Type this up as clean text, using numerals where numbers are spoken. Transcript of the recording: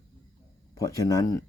เพราะฉะนั้น